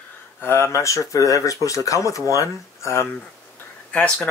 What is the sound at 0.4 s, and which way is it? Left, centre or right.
Speech, left.